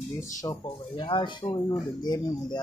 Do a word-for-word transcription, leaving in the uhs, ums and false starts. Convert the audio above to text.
This shop over here, I'll show you the gaming on the.